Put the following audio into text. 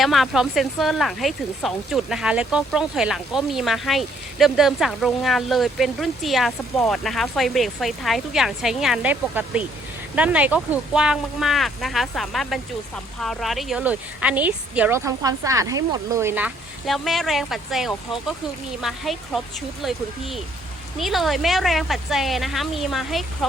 แล้วมาพร้อมเซ็นเซอร์หลังให้ถึง 2 จุดนะคะ แล้วก็กล้องถอยหลังก็มีมาให้เดิมๆจากโรงงานเลยเป็นรุ่น GR Sport นะคะ ไฟเบรกไฟท้ายทุกอย่างใช้งานได้ปกติ ด้านในก็คือกว้างมากๆนะคะ สามารถบรรจุสัมภาระได้เยอะเลย อันนี้เดี๋ยวเราทำความสะอาดให้หมดเลยนะ แล้วแม่แรงปัจจัยของเขาก็คือมีมาให้ครบชุดเลยคุณพี่ นี่เลยแม่แรงปัจจัยนะคะ มีมาให้ครบ